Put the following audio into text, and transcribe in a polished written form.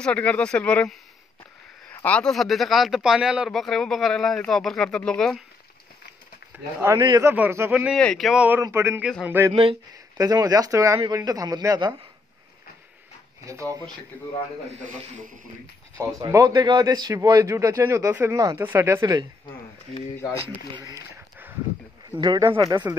साठी करत असेल बरं. आता सध्याच्या काळात तर पाणी आल्यावर बकऱ्या उभं करायला याचा वापर करतात लोक. आणि याचा भरोसा पण नाही आहे, केव्हा वरून पडेल काही सांगता येत नाही. त्याच्यामुळे जास्त वेळ आम्ही पण इथं थांबत नाही आता. याचा वापर शक्यतो राहण्यासाठी करतात लोक पूर्वी पावसाळ्यात. बहुतेक ते शिप ड्युट्या चेंज होत असेल ना, त्यासाठी असेल हे. ती गाड ड्युटी वगैरे. ड्युट्यांसाठी असेल.